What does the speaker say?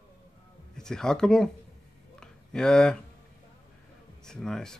Is it hackable? Yeah, it's a nice.